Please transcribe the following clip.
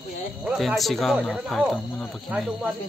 Tent sigalna phaitang mun a va kinei.